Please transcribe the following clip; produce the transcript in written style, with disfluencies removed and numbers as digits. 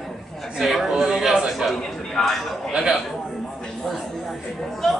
So pull you guys let go. Let go.